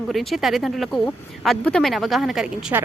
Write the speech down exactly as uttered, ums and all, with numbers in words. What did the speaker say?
గురించి తల్లిదండ్రులకు అద్భుతమైన అవగాహన కలిగించారు.